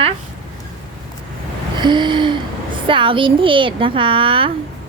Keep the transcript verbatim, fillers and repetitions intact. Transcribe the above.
สาววินเทจนะคะ